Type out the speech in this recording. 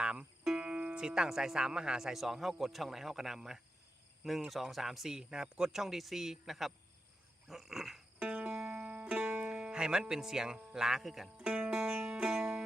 3สิตั้งสาย 3 มาหาสาย 2เฮากดช่องไหนเฮากระนำมา 1 2 3 4 นะครับ กดช่องที่ 4 นะครับ ให้มันเป็นเสียงล้าคือกัน